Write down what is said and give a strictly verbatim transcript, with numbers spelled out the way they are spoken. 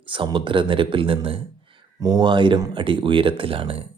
സമുദ്രനിരപ്പിൽ നിന്ന് മൂവായിരം അടി ഉയരത്തിലാണ്.